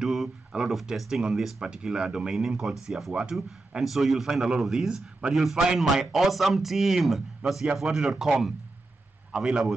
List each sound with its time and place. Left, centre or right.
0.0 s speech: centre